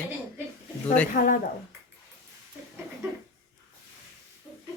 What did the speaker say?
দূরে। থালা দাও।